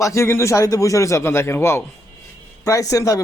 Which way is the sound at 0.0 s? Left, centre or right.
Left.